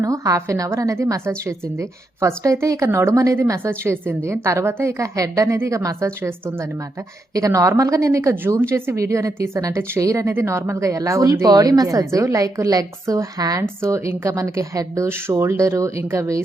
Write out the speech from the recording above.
Half an hour అనేది massage చేసింది. First అయితే ఇక నడుము అనేది మసాజ్ చేసింది. తర్వాత ఇక హెడ్ అనేది ఇక మసాజ్ చేస్తుంది అనమాట. ఇక నార్మల్గా నేను ఇక జూమ్ చేసి వీడియో అనేది తీసాను. అంటే చైర్ అనేది నార్మల్గా ఎలా ఉంది, body massage like legs, hands, ఇంకా మనకి హెడ్, షోల్డర్, ఇంకా.